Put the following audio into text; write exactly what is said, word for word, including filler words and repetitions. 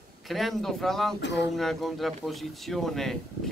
Creando fra l'altro una contrapposizione.